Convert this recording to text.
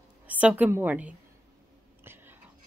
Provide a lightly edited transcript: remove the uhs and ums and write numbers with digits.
So good morning.